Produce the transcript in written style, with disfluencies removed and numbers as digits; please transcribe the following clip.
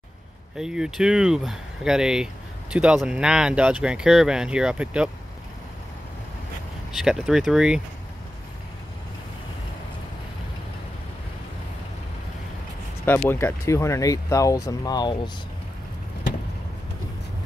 Hey YouTube, I got a 2009 Dodge Grand Caravan here I picked up. She's got the 3.3. This bad boy got 208,000 miles.